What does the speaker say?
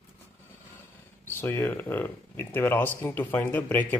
So they were asking to find the break.